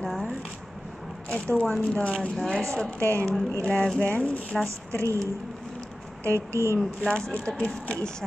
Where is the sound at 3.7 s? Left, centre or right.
Left.